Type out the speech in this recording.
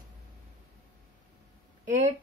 8.